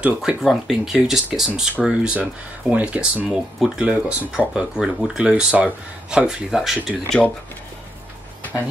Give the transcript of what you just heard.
Do a quick run to B&Q just to get some screws, and I wanted to get some more wood glue. I've got some proper Gorilla wood glue, so hopefully that should do the job. And